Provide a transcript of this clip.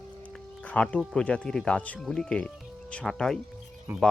খাটো প্রজাতির গাছগুলিকে ছাঁটাই বা।